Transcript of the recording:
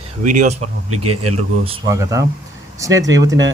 Videos for ಪಬ್ಲಿಕ್ಗೆ ಎಲ್ರಿಗೂ ಸ್ವಾಗತ. ಸ್ನೇಹಿತರೆ, ಇವತ್ತಿನ